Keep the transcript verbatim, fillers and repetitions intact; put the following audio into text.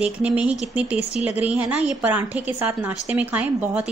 देखने में ही कितनी टेस्टी लग रही है ना। ये परांठे के साथ नाश्ते में खाएं, बहुत ही।